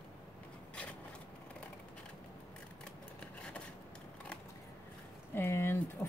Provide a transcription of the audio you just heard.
And of